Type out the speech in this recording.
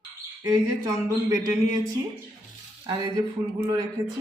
এই যে চন্দন বেটে নিয়েছি আর এই যে ফুলগুলো রেখেছি।